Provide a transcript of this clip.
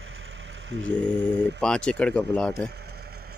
ये 5 एकड़ का प्लाट है।